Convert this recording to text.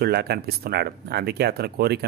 కనిపిస్తున్నాడు. అందుకే అతని కోరిక.